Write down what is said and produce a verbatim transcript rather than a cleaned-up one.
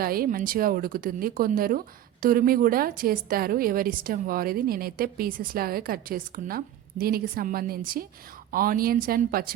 మంచిగా ఉడుకుతుంది. కొందరు తురిమి కూడా చేస్తారు, ఎవరిష్టం వారిది. నేనైతే పీసెస్ లాగా కట్ చేసుకున్నా. దీనికి సంబంధించి ఆనియన్స్ అండ్ పచ్చి.